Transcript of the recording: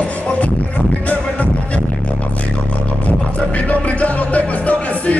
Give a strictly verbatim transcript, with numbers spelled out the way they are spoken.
Porque dinero en la calle reconocido. Todo mi nombre ya lo tengo establecido.